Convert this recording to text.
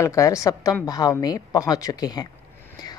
कर सप्तम भाव में पहुंच चुके हैं।